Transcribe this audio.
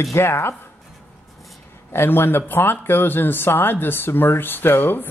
Gap, and when the pot goes inside the Submerged stove,